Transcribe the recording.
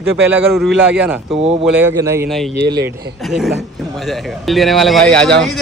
के पहले अगर उर्विल आ गया ना तो वो बोलेगा कि नहीं नहीं ये लेट है, देखना मजा आएगा। लेने वाले भाई आ जाओ।